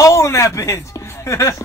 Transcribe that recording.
Hole in that bitch.